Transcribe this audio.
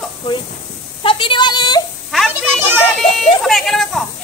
Happy Diwali! Happy Diwali! চবে একেলগে কওক।